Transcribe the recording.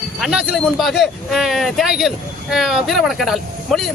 அண்ணா சிலை முன்பாக தியாகிகள் வீரவணக்க நாள். மொழி.